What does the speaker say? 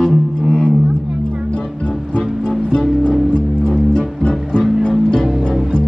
Noch länger.